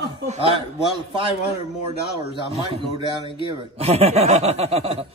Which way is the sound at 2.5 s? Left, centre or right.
Centre.